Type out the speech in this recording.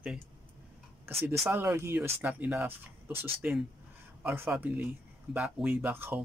Okay? Kasi the salary here is not enough to sustain our family way back home.